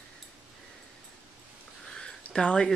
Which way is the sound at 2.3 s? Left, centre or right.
Centre.